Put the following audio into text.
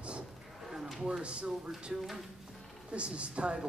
And a Horace Silver tune. This is titled.